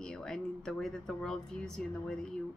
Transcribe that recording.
You and the way that the world views you and the way that you